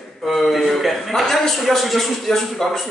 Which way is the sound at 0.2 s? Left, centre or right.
Centre.